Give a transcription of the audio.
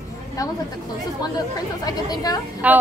That one's like the closest one to princess I could think of. Oh.